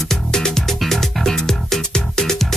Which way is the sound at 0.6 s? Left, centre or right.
Centre.